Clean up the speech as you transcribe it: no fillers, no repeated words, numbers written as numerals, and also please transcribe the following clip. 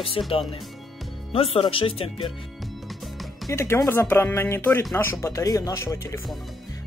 Все данные. 0,46 ампер. И таким образом промониторить нашу батарею нашего телефона.